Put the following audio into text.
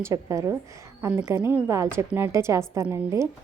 చెప్పారు. అందుకని వాళ్ళు చెప్పినట్టే చేస్తానండి.